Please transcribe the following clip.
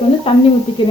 வந்து தண்ணி ஊற்றிக்கிறேன்.